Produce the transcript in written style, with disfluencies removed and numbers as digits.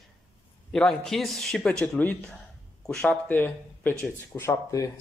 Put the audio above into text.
Era închis și pecetluit cu 7 peceți, cu 7